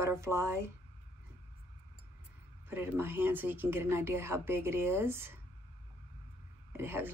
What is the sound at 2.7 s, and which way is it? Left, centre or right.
Speech, centre.